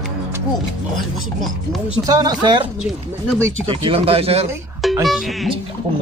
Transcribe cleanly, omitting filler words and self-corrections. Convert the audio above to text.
Oh, masig ma. Sana, sir? Nabay check up. Check lang tayo, sir. Ay, check up.